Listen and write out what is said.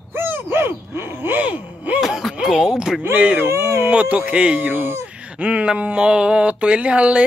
Com o primeiro motoqueiro. Na moto ele.